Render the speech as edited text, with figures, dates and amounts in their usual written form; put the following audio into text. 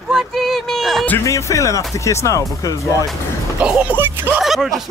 What do you mean? Do me and Phelan have to kiss now? Because like, oh my god! Bro, just